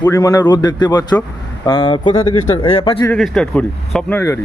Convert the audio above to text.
পরিমাণে রোদ দেখতে পাচ্ছ। কোথা থেকে স্টার্ট? এই অ্যাপাচি থেকে স্টার্ট করি, স্বপ্নের গাড়ি।